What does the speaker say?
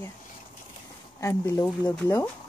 And below, below, below.